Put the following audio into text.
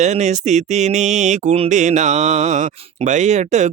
స్థితి నీకుండినా బయట.